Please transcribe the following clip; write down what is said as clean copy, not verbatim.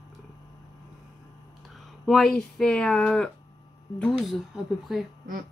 Ouais, il fait 12 à peu près.